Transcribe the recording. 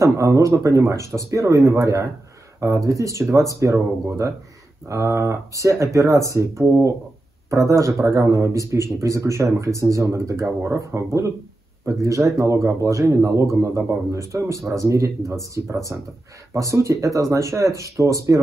Нужно понимать, что с 1 января 2021 года все операции по продаже программного обеспечения при заключаемых лицензионных договорах будут подлежать налогообложению налогом на добавленную стоимость в размере 20%. По сути, это означает, что с 1